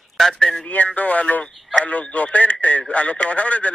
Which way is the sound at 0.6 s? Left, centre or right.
Left.